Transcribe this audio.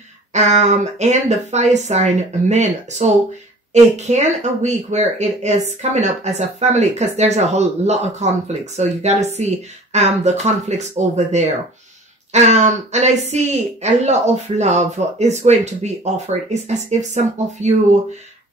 And the fire sign men. So it can a week where it is coming up as a family, because there's a whole lot of conflict. So you got to see the conflicts over there. And I see a lot of love is going to be offered. It's as if some of you